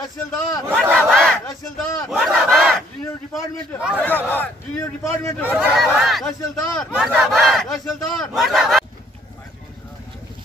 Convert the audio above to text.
तहसीलदार मुर्दाबाद, तहसीलदार मुर्दाबाद, revenue department मुर्दाबाद, रेवेन्यू डिपार्टमेंट मुर्दाबाद, तहसीलदार मुर्दाबाद, तहसीलदार मुर्दाबाद।